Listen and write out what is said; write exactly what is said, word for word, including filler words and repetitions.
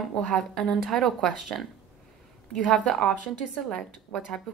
Will have an untitled question. You have the option to select what type of